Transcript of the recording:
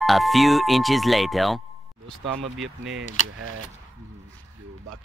A few inches later. दोस्तों हम अभी अपने जो है जो बाकी।